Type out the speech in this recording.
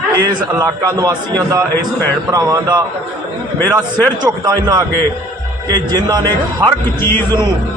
اس علاقہ نواسیاں دا، اس بھین بھراواں دا میرا سر جھکدا ایہناں اگے کہ جنہاں نے ہر اک چیز نوں۔